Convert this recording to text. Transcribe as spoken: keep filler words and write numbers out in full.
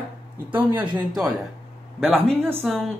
Então, minha gente, olha, Belarmino em Ação.